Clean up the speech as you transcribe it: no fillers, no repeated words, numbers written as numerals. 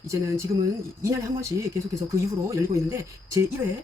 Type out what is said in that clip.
이제는 지금은 2년에 한 번씩 계속해서 그 이후로 열리고 있는데 제1회.